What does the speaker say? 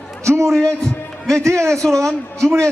Cumhuriyet ve diğer eser olan Cumhuriyet.